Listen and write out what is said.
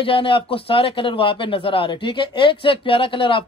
जाने आपको सारे कलर वहां पे नजर आ रहे हैं, ठीक है। एक से एक प्यारा कलर आप।